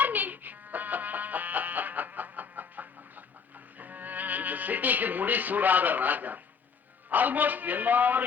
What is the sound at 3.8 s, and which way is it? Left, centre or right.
A man's voice, right.